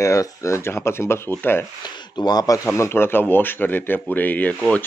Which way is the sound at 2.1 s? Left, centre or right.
Left.